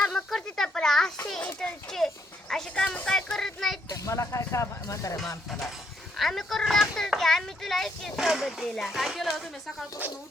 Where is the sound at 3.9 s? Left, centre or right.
Left.